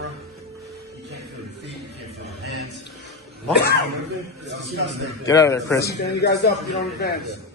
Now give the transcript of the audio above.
You can't feel your feet, you can't feel your hands. Get out of there, Chris. Stand you guys up, you don't advance.